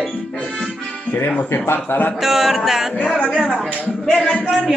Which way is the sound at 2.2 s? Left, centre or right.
Centre.